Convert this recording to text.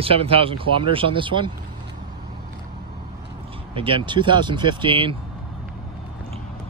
7,000 kilometers on this one. Again, 2015.